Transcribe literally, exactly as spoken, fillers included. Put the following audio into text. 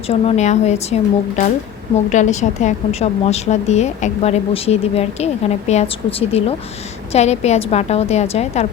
জন্য নেওয়া হয়েছে মুগ ডাল। মুগ ডালের সাথে এখন সব মশলা দিয়ে একবারে বসিয়ে দিবে আর কি। এখানে পেঁয়াজ কুচি দিল, চাইলে পেঁয়াজ বাটাও দেওয়া যায়। তারপর।